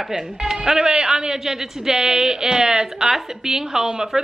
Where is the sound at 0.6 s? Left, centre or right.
Right.